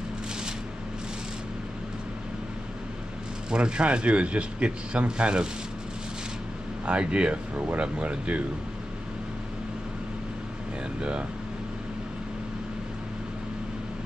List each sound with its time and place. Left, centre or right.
3.4 s speech: right
6.9 s speech: right
7.5 s speech: right
7.8 s speech: right
11.0 s speech: right